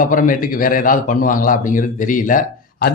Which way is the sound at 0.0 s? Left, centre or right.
Left.